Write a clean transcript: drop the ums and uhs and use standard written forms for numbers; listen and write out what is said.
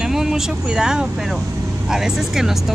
Tenemos mucho cuidado, pero a veces que nos toca.